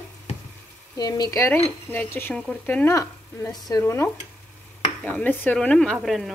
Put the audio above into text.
የሚቀረኝ ነጭ ሽንኩርትና ምስሩ ነው። ያው ምስሩንም አብረን ነው።